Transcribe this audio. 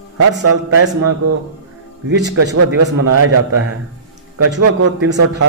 हर साल 23 मई को विश्व कछुआ दिवस मनाया जाता है। कछुआ को 318